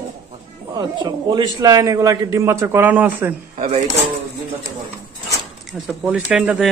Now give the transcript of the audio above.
আচ্ছা, polish line এগুলা কি ডিম বাচ্চা করানো আছে? হ্যাঁ ভাই, এটাও ডিম বাচ্চা করানো। আচ্ছা, পলিশ লাইনটা।